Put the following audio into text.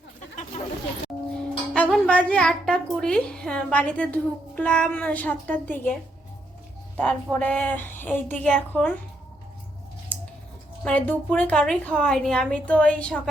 এখন বাজে 8:20, বাড়িতে ঢুকলাম 7টার দিকে। তারপরে এইদিকে এখন মানে দুপুরে কারোই খাওয়া হয়নি। আমি তো ওই সকাল।